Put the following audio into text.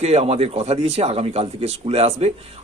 আমাদের কথা দিয়েছে আগামীকাল থেকে স্কুলে আসবে।